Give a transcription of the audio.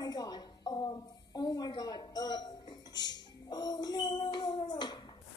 My god. Oh my god. Oh no, no, no, no, no.